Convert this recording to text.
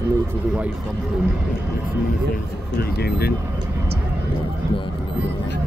Meters away from him. That's the main thing, fully zoomed in. Yeah, it's blurred a little bit.